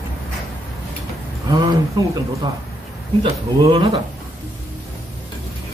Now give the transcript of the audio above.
아, 청국장 좋다. 진짜 시원하다.